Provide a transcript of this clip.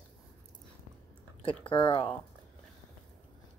Good girl.